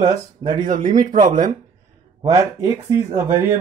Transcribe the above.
That is a limit problem where x is a variable.